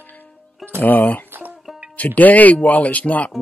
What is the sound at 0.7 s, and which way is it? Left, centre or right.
Speech, left.